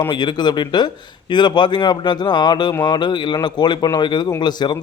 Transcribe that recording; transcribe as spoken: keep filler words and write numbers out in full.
இருக்குது அப்படின்ட்டு. இதில் பார்த்தீங்க அப்படின்னா ஆடு மாடு இல்லைன்னா கோழி பண்ணை வைக்கிறதுக்கு உங்களுக்கு சிறந்த.